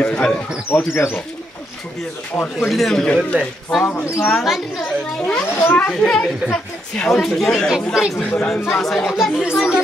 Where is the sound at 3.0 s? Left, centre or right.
Centre.